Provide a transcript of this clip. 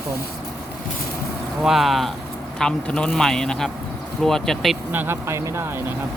ผม เพราะว่าทำถนนใหม่นะครับกลัวจะติดนะครับไปไม่ได้นะครับ